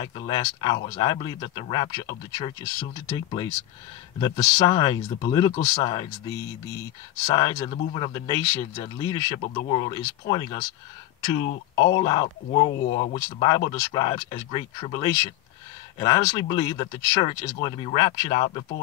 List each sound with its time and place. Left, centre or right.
0.0 s speech: centre
12.8 s speech: left
13.1 s speech: centre